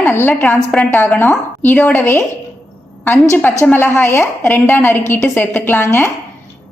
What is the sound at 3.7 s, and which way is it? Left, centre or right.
A woman's voice, left.